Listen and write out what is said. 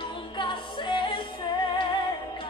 Nunca se seca.